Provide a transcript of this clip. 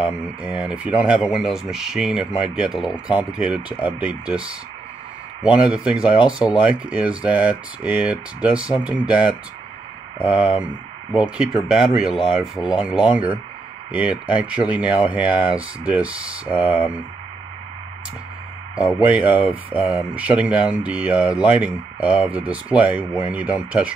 And if you don't have a Windows machine, it might get a little complicated to update this. One of the things I also like is that it does something that will keep your battery alive a long longer. It actually now has this way of shutting down the lighting of the display when you don't touch.